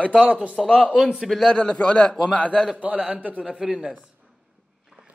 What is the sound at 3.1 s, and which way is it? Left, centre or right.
Speech, right.